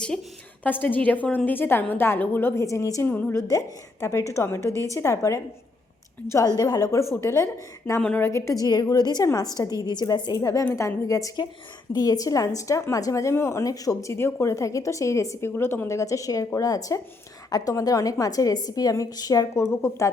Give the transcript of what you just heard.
ফার্স্টে জিরে ফোড়ন দিয়েছি, তার মধ্যে আলুগুলো ভেজে নিয়েছি নুন হলুদ দিয়ে, তারপরে একটু টমেটো দিয়েছি, তারপরে জল দিয়ে ভালো করে ফুটেলে নামানোর আগে একটু জিরের গুঁড়ো দিয়েছি আর মাছটা দিয়ে দিয়েছি। ব্যাস, এইভাবে আমি তানভীরকে আজকে দিয়েছি লাঞ্চটা। মাঝে মাঝে আমি অনেক সবজি দিয়েও করে থাকি, তো সেই রেসিপিগুলো তোমাদের কাছে শেয়ার করা আছে। আর তোমাদের অনেক মাছের রেসিপি আমি শেয়ার করবো খুব।